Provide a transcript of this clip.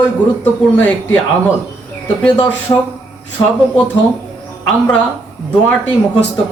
গুরুত্বপূর্ণ একটি আমল। তো প্রিয় দর্শক, সর্বপ্রথম আমরা দোয়াটি মুখস্থ।